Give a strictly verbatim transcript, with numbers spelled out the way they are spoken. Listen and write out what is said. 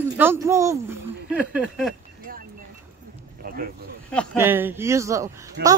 Don't move. Yeah, use the...